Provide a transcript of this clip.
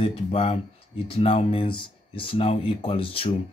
bar, it now means it's now equals to.